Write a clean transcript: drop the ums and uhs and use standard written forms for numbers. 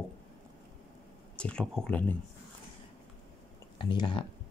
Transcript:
6 7ลบ6เหลือ 1 อันนี้ละฮะ